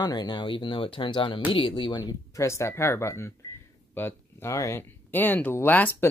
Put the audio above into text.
On right now, even though it turns on immediately when you press that power button. But, alright. And last but